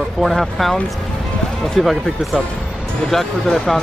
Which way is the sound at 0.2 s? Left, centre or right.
Centre.